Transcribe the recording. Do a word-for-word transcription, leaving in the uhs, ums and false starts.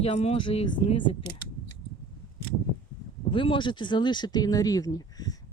Я можу їх знизити. Ви можете залишити і на рівні.